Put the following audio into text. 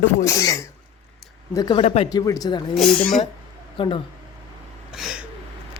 പോയിട്ടുണ്ടാവും. ഇതൊക്കെ ഇവിടെ പറ്റി പിടിച്ചതാണ്. ഈ വീടുമ്മ കണ്ടോ.